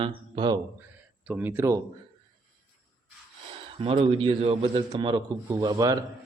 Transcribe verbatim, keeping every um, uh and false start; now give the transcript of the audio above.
ભાવ. તો મિત્રો, અમારો વિડીયો જોવા બદલ તમારો ખૂબ ખૂબ આભાર.